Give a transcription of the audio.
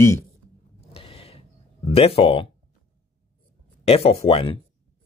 B. Therefore, f of 1